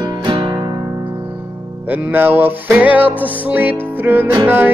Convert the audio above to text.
And now I fail to sleep through the night.